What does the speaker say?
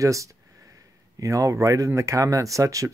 Just, you know, write it in the comment